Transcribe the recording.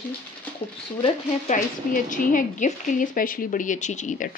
खूबसूरत है, प्राइस भी अच्छी है, गिफ्ट के लिए स्पेशली बड़ी अच्छी चीज़ है।